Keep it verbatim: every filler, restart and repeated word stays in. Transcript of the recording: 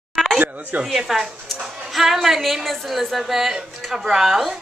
Yeah, let's go. Yeah, five. Hi, my name is Elizabeth Cabral.